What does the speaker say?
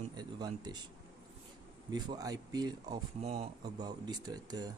Advantage. Before I peel off more about this tractor,